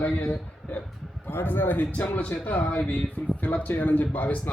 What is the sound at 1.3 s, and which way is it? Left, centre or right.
A man's voice, left.